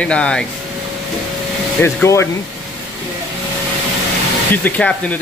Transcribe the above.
Nice. Here's Gordon. He's the captain of